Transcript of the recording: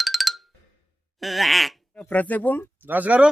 ప్రతీపు రాజుగారు.